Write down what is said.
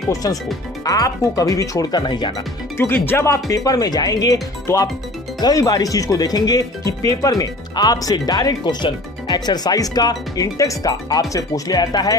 Questions को आपको कभी भी छोड़कर नहीं जाना, क्योंकि जब आप पेपर में जाएंगे तो आप कई बार इस चीज को देखेंगे कि पेपर में आपसे direct question exercise का, इंटेक्स्ट का आपसे पूछ लिया जाता है।